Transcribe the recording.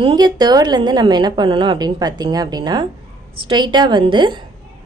இங்கே தேர்ட்லேருந்து நம்ம என்ன பண்ணணும் அப்படின்னு பார்த்தீங்க அப்படின்னா ஸ்ட்ரெயிட்டாக வந்து